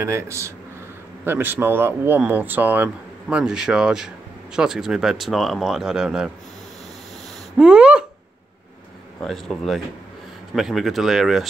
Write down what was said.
Minutes. Let me smell that one more time. Manjusharge. Shall I take it to my bed tonight? I might, I don't know. Woo! That is lovely. It's making me go delirious.